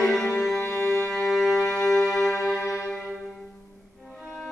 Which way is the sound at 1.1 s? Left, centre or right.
Centre.